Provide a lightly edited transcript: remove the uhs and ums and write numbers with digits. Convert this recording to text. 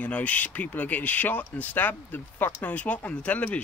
You know, people are getting shot and stabbed and fuck knows what on the television.